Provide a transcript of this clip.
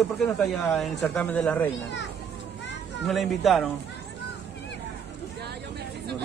¿Por qué no está allá en el certamen de la reina? ¿No la invitaron?